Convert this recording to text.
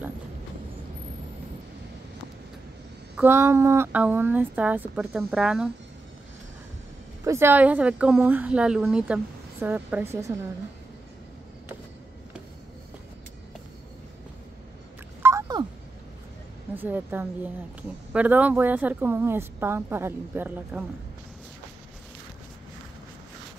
Como aún está súper temprano, pues todavía se ve como la lunita. Se ve preciosa, la verdad. ¡Oh! No se ve tan bien aquí. Perdón, voy a hacer como un spam para limpiar la cámara.